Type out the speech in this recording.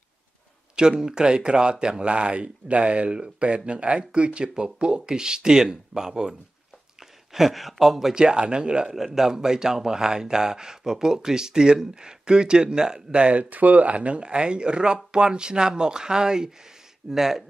ជនក្រីក្រទាំងឡាយ ដែលពេទ្យនឹងឯងគឺជាពពួកគ្រីស្ទៀនបងប្អូន។ អំបញ្ជាក់អាហ្នឹងដើម្បីចង់បង្ហាញថា ពពួកគ្រីស្ទៀនគឺជាអ្នកដែលធ្វើអានឹងឯងរាប់ពាន់ឆ្នាំមកហើយ។ អ្នក